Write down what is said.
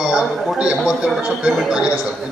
1 ಕೋಟಿ 82 ಲಕ್ಷ ಪೇಮೆಂಟ್ ಆಗಿದೆ ಸರ್.